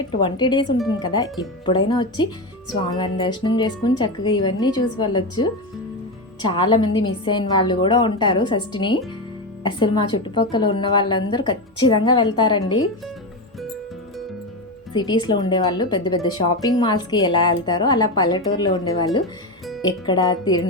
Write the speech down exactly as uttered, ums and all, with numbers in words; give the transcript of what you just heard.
Twenty days ఉంటుంది కదా, ఎప్పుడైనా వచ్చి స్వామివారిని దర్శనం చేసుకుని చక్కగా ఇవన్నీ చూసి వెళ్ళొచ్చు. చాలామంది మిస్ అయిన వాళ్ళు కూడా ఉంటారు షష్ఠిని. అసలు మా చుట్టుపక్కల ఉన్న వాళ్ళందరూ ఖచ్చితంగా వెళ్తారండి. సిటీస్లో ఉండేవాళ్ళు పెద్ద పెద్ద షాపింగ్ మాల్స్కి ఎలా వెళ్తారో అలా పల్లెటూరులో ఉండేవాళ్ళు ఎక్కడ తిరునా.